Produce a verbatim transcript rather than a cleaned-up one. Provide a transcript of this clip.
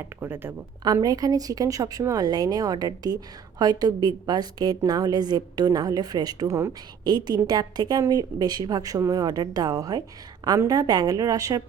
করে দেবো। আমরা এখানে চিকেন সবসময় অনলাইনে অর্ডার দিই, হয়তো বিগ বাস্কেট, না হলে জেপ্টো, না হলে fresh to home, এই তিনটে অ্যাপ থেকে আমি বেশিরভাগ সময় অর্ডার দেওয়া হয়। আমরা ব্যাঙ্গালোর আসার।